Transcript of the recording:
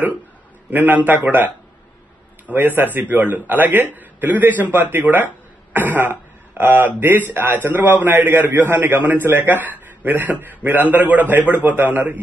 నిన్నంతా కూడా వైఎస్ఆర్సీపీ వాళ్ళు, అలాగే తెలుగుదేశం పార్టీ కూడా చంద్రబాబు నాయుడు గారి వ్యూహాన్ని గమనించలేక మీరందరూ కూడా భయపడిపోతా ఉన్నారు.